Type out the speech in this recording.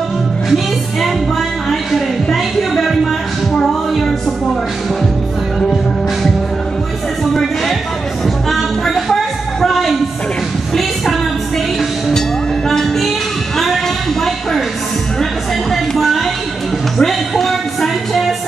Miss M. Van Eikeren. Thank you very much for all your support. Voices over there. For the first prize, please come up stage. Team RM Bikers, represented by Redford Sanchez.